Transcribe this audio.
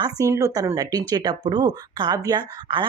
ఆ సీన్లో తను నటించేటప్పుడు కావ్య అలా.